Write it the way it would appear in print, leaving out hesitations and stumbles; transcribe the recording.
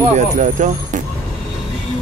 بها ثلاثة.